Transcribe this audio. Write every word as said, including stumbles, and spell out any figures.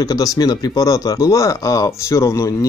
Когда смена препарата была, а все равно не